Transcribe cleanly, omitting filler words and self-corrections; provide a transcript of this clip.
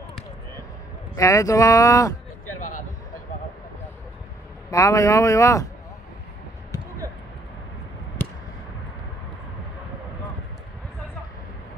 Adentro, va, va. Vamos, vamos, va.